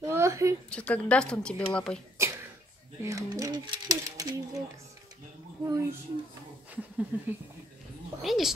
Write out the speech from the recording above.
Сейчас как даст он тебе лапой. Угу. Спасибо. Видишь?